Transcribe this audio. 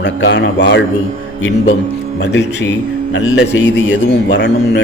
உனக்கான வாழ்வு, இன்பம், மகிழ்ச்சி, நல்ல செய்தி எதுவும் வரணும்னு.